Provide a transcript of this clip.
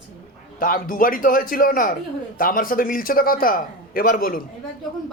তা দুবারই তো হয়েছিল ওনার, তা আমার সাথে মিলছে তো কথা? এবার বলুন। এবার যখন।